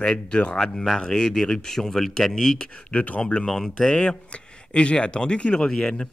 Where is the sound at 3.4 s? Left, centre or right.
Centre.